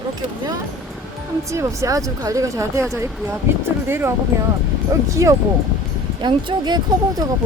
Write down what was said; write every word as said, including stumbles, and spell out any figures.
이렇게 보면 흠집 없이 아주 관리가 잘 되어져 있고요. 밑으로 내려와 보면 여기 기어봉 양쪽에 cupholder가.